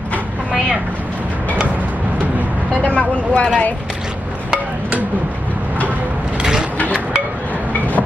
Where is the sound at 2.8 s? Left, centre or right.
Left.